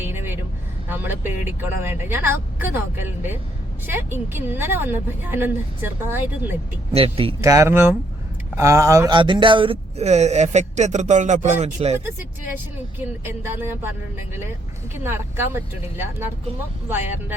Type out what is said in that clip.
വരും, നമ്മൾ പേടിക്കണോ വേണ്ട, ഞാൻ അതൊക്കെ നോക്കലുണ്ട്. പക്ഷെ എനിക്ക് ഇന്നലെ വന്നപ്പോ ഞാനൊന്ന് ചെറുതായിട്ട് നെട്ടി. ഞെട്ടി. കാരണം അതിന്റെ ആ ഒരു എഫക്റ്റ് എത്രത്തോളം അപ്പോഴാ മനസ്സിലായത്. ഇപ്പോഴത്തെ സിറ്റുവേഷൻ എനിക്ക് എന്താന്ന് ഞാൻ പറഞ്ഞിട്ടുണ്ടെങ്കിൽ എനിക്ക് നടക്കാൻ പറ്റണില്ല. നടക്കുമ്പോ വയറിന്റെ